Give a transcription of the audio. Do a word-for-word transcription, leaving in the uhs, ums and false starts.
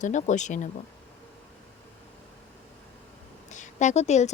জন্য কষিয়ে নেব। দেখো তেল।